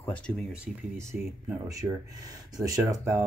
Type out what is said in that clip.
Quest tubing or CPVC, not real sure. So the shutoff